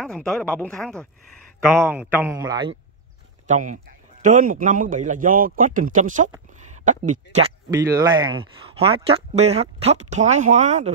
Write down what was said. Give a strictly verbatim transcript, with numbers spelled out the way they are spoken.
Không tới là ba bốn tháng thôi. Còn trồng lại, trồng trên một năm mới bị là do quá trình chăm sóc, đất bị chặt, bị lèn, hóa chất pê hát thấp, thoái hóa.